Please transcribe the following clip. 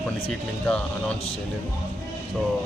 కొన్ని సీట్లు ఇంకా అనౌన్స్ చేయలేదు. సో.